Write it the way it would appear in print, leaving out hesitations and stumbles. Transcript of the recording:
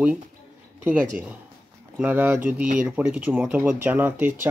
বই, ঠিক আছে। আপনারা যদি এরপরে কিছু মতামত জানাতে চান।